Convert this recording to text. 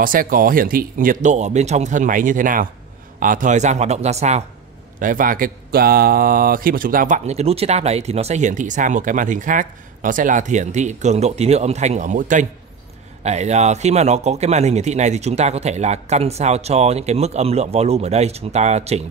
Nó sẽ có hiển thị nhiệt độ ở bên trong thân máy như thế nào, thời gian hoạt động ra sao. Đấy, và cái khi mà chúng ta vặn những cái nút chiết áp đấy thì nó sẽ hiển thị sang một cái màn hình khác, nó sẽ là hiển thị cường độ tín hiệu âm thanh ở mỗi kênh. Đấy, khi mà nó có cái màn hình hiển thị này thì chúng ta có thể là căn sao cho những cái mức âm lượng volume ở đây chúng ta chỉnh.